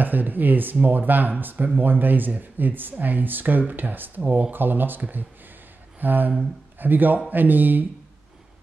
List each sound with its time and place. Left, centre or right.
0.0 s speech: right
5.9 s a sound: right
6.8 s speech: right